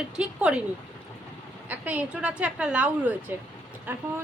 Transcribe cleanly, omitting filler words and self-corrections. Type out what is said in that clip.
ঠিক করিনি। একটা এঁচোড় আছে, একটা লাউ রয়েছে। এখন।